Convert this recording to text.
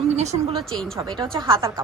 কম্বিনেশনগুলো change হবে। এটা হচ্ছে হাতার কাপড়।